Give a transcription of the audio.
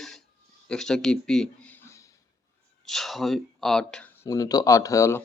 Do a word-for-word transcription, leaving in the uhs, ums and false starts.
Extra কি P, ছয় আট গুণিত আট হয়ে গেল।